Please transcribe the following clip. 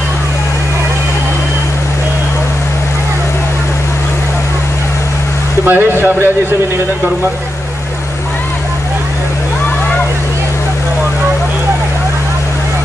महेश छाबड़िया जी से भी निवेदन करूंगा।